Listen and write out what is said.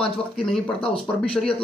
5 वक्त की नहीं पढ़ता उस पर भी शरीयत।